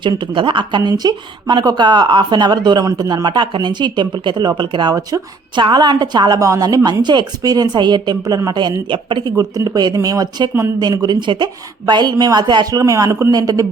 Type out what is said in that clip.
ఉంటుంది కదా, అక్కడి నుంచి మనకు ఒక half an hour దూరం ఉంటుంది అనమాట. అక్కడి నుంచి ఈ టెంపుల్కి అయితే లోపలికి రావచ్చు. చాలా అంటే చాలా బాగుందండి. మంచి ఎక్స్పీరియన్స్ అయ్యే టెంపుల్ అనమాట. ఎప్పటికీ గుర్తుండిపోయేది. మేము వచ్చేక ముందు దీని గురించి అయితే మేము అయితే యాక్చువల్గా మేము అనుకున్నది ఏంటంటే.